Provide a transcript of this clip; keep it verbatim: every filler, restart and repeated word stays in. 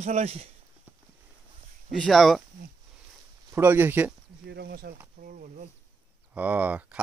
इसे आगो फुटबल के। रङ्गशाला, फुटबल, भलिबल। ह।